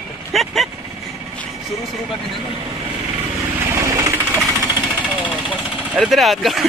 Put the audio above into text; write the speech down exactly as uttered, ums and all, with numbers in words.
शुरू शुरू करने देना। अरे तेरे हाथ का।